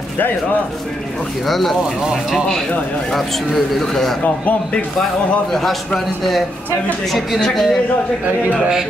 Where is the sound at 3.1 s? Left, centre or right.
Centre.